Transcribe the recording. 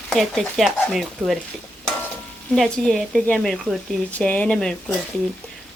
ഏത്തയ്ക്ക മെഴുക്ക് പുരട്ടി. എന്റെ അച്ഛൻ ഏത്തയ്ക്ക മെഴുക്ക് പുരട്ടി, ചേന മെഴുക്ക് പുരട്ടി.